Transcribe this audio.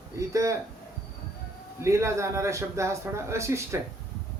इथं लिहिला जाणारा शब्द हा थोडा अशिष्ट आहे.